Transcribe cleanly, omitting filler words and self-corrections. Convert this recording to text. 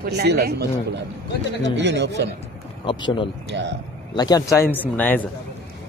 Si lazima tukulane. Hiyo ni optional. Optional. Yeah. Lakini at times mnaweza.